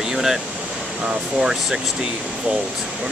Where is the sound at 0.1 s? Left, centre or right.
Centre.